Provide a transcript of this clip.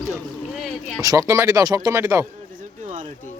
শক্ত মাটি দাও, শক্ত মাটি দাও।